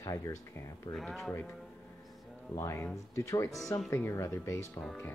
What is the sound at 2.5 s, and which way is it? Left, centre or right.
Speech, left.